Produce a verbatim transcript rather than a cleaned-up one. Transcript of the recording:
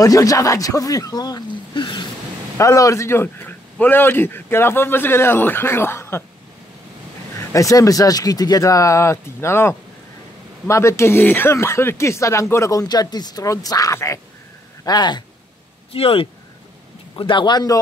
Non ce la faccio più. Allora, signori, volevo dire che la forma segreta della Coca-Cola è sempre stata scritta dietro la lattina, no? Ma perché, ma perché state ancora con certe stronzate? Eh, signori, da quando